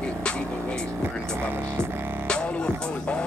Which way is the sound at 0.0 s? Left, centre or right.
Centre.